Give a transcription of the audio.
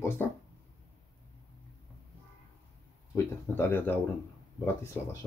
Ăsta. Uite, medalia de aur în Bratislava.